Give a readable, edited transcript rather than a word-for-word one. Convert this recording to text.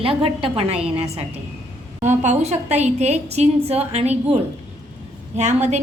घट्टपणा येण्यासाठी. पाहू शकता इथे चिंच आणि गूळ ह्यामध्ये.